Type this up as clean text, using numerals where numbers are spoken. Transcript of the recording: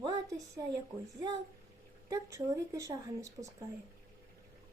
Як узяв, так чоловік і шага не спускає.